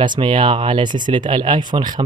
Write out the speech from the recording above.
رسمية على سلسلة الايفون.